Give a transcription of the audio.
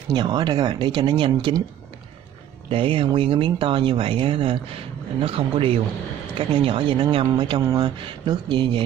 Nhỏ ra các bạn để cho nó nhanh chín. Để nguyên cái miếng to như vậy á, nó không có đều. Cắt nhỏ nhỏ vậy nó ngâm ở trong nước như vậy.